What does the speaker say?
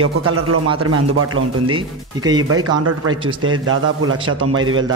ఒక్క కలర్లో మాత్రమే అందుబాటులో ఉంటుంది. ఇక ఈ bike on road price చూస్తే దాదాపు 1,95,000.